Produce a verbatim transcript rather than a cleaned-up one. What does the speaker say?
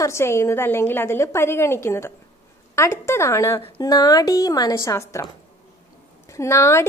ചർച്ച ചെയ്യുന്നത് അല്ലെങ്കിൽ അതിൽ പരിഗണിക്കുന്നത്. അടുത്തതാണ് നാഡീ മനഃശാസ്ത്രം. നാഡീ